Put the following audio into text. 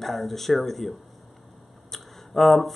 Pattern to share with you.